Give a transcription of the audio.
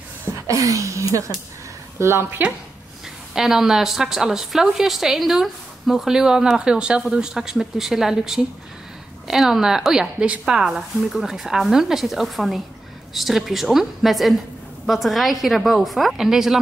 En hier nog een lampje. En dan straks alles flootjes erin doen. Mogen Luan, nou mag Luan zelf wel doen straks met Lucilla en Luxie. En dan, oh ja, deze palen. Die moet ik ook nog even aandoen. Daar zitten ook van die stripjes om. Met een batterijtje daarboven. En deze lamp.